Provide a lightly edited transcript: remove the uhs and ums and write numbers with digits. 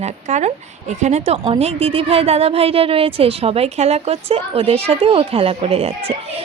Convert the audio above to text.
কারণ এখানে তো অনেক দিদিভাই দাদাভাইরা রয়েছে, সবাই খেলা করছে, ওদের সাথেও ও খেলা করে যাচ্ছে।